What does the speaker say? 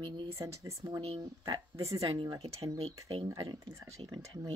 Community centre this morning. That this is only like a 10-week thing. I don't think it's actually even 10 weeks.